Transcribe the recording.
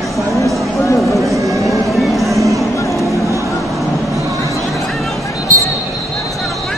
Cyrus Overholser.